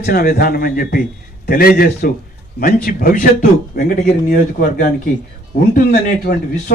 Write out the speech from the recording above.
విధానం అని చెప్పి తెలియజేస్తూ మంచి భవిష్యత్తు వెంకటగిరి నియోజకవర్గానికి ఉంటుందనేటువంటి విశ్వాసం.